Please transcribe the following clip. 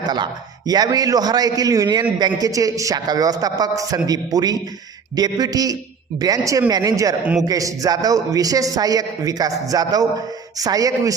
आला. यावेळी लोहारा येथील युनियन बँकेचे शाखा व्यवस्थापक संदीप पुरी, deputy branch manager Mukesh Jadhav, विशेष सहाय्यक विकास जाधव, सहाय्यक.